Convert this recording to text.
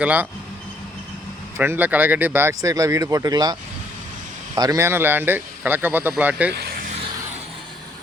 ஃப்ரண்டில் கடை கட்டி பேக் சைடில் வீடு போட்டுக்கலாம். அருமையான லேண்டு, கிழக்க பார்த்த பிளாட்டு.